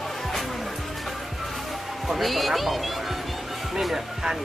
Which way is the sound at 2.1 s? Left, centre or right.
Centre.